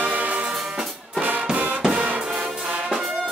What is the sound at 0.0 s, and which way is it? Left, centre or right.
Music, right.